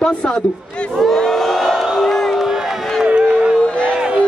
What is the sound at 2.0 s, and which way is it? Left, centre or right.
Crowd, centre.